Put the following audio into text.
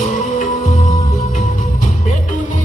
पेटून.